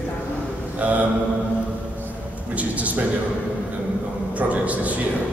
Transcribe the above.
Which is to spend it on projects this year.